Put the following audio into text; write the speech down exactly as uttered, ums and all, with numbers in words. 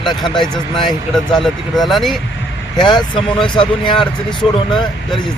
खांदायचंच नाही, इकडं झालं तिकडं झालं, आणि ह्या समन्वय साधून ह्या अडचणी सोडवणं गरजेचं.